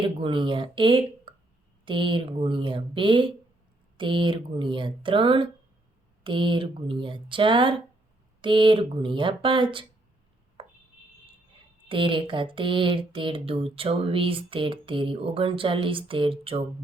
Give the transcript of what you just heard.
ગુણ્યા 1, 13 ગુણ્યા 2, 13 ગુણ્યા 3, 13 ગુણ્યા 4, 13 ગુણ્યા 5. 13 એકા 13, 13 દુ 26, 13 તેરી 39, 13 ચોક.